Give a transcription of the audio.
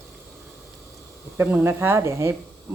อีกแป๊บหนึ่งนะคะ เดี๋ยวให้